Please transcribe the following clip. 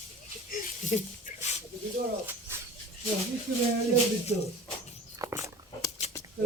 দিত।